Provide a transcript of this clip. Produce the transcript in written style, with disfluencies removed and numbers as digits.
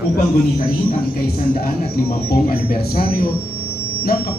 Upang gunitain ang ika-150 anibersaryo ng